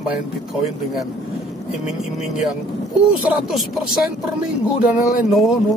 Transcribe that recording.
main Bitcoin dengan iming-iming yang 100% per minggu dan lain-lain. No, no,